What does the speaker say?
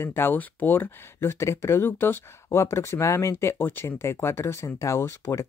Centavos por los tres productos o aproximadamente 84 centavos por